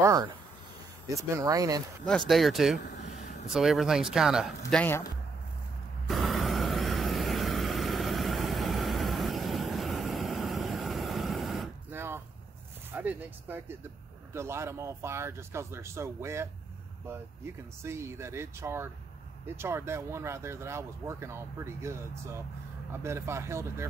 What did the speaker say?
Burn. It's been raining last day or two, and so everything's kind of damp. Now, I didn't expect it to light them on fire just because they're so wet, but you can see that it charred that one right there that I was working on pretty good. So I bet if I held it there